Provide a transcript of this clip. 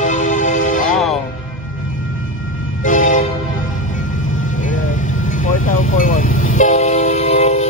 Wow. Yeah, 4741.